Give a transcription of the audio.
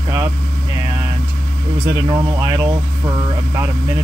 Up, and it was at a normal idle for about a minute.